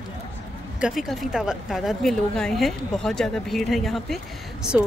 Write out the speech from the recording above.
काफ़ी तादाद में लोग आए हैं, बहुत ज़्यादा भीड़ है यहाँ पे। सो।